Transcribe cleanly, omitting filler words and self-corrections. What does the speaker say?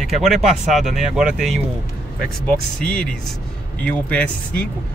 Que agora é passada, né? Agora tem o Xbox Series e o PS5.